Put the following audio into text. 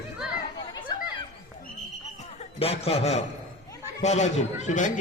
ब्याखह। बाबाजु, Subang.